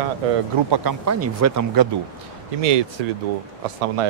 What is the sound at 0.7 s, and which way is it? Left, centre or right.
Speech, right.